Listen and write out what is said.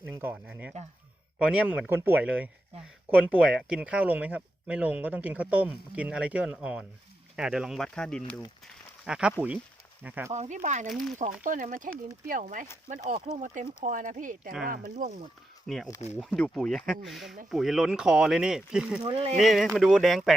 หนึ่งก่อนอันเนี้ย จ้ะ พอเนี้ยเหมือนคนป่วยเลย จ้ะ คนป่วยอ่ะกินข้าวลงไหมครับ ไม่ลงก็ต้องกินข้าวต้ม กินอะไรที่อ่อนๆเดี๋ยวลองวัดค่าดินดูค่าปุ๋ยนะครับ ของที่บ้านนะมีอยู่สองต้นนะมันใช่ดินเปรี้ยวไหมมันออกลูกมาเต็มคอนะพี่ แต่ว่ามันร่วงหมด เนี่ยโอ้โหดูปุ๋ย มันเหมือนกันไหม ปุ๋ยล้นคอเลยนี่พี่ ล้นเลย นี่มาดูแดงแป